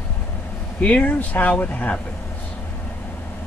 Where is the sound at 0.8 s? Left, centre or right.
Left.